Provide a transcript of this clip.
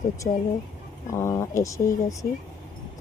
তো চলো, এসেই গেছি।